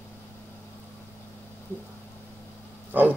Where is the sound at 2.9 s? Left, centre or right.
Right.